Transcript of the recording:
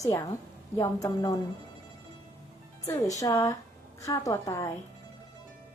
เสียง ยอมจำนน จื่อชา ฆ่าตัวตาย。